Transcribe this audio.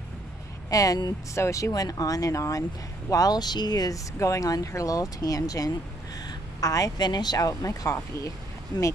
And so she went on and on. While she is going on her little tangent, I finish out my coffee, make